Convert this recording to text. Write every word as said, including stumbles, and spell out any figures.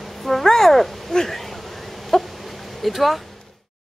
Et toi?